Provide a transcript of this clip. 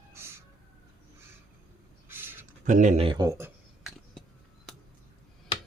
เพิ่นเน้นให้ 6